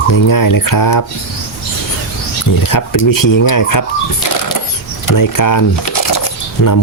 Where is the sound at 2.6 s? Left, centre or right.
Left.